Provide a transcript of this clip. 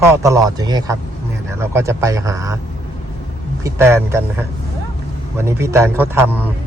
พ่อตลอดอย่างเงี้ยครับเนี่ยเดี๋ยวเราก็จะไปหา พี่แตนกันนะฮะ วันนี้พี่แตนเขาทำ